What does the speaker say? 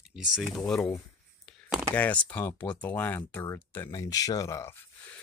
You see the little gas pump with the line through it, that means shut off.